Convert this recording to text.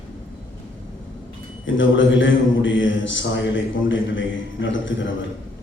இந்த உலகிலே உம்முடைய சாயலை கொண்டு எங்களை நடத்துகிறவர்.